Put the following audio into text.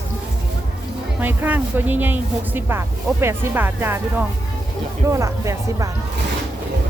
หอยคางตัวใหญ่ๆ60 บาท โอ้80 บาทจ้าพี่น้อง โลละ80 บาท